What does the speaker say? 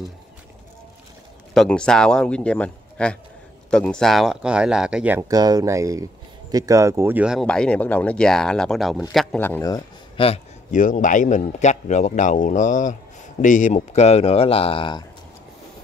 Tuần sau á quý anh chị em mình ha, tuần sau á có thể là cái dàn cơ này, cái cơ của giữa tháng 7 này bắt đầu nó già là bắt đầu mình cắt một lần nữa ha. Giữa tháng 7 mình cắt rồi bắt đầu nó đi thêm một cơ nữa là.